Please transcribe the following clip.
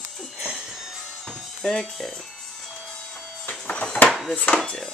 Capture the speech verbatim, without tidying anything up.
Okay. This I do.